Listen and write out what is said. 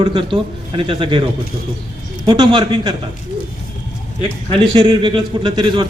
करतो आणि त्याचा गैरवापर करतो. फोटोमॉर्फिंग करतात. एक खाली शरीर वेगळंच कुठलं तरी जोडतात.